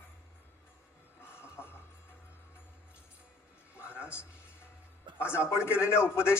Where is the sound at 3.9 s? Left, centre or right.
Right.